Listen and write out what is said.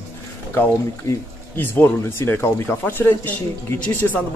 Ca o mică, izvorul în sine ca o mică afacere și ghiciți ce s-a întâmplat.